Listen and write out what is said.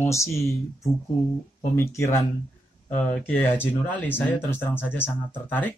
Promosi buku pemikiran Kiai Haji Nur Ali, saya terus terang saja sangat tertarik.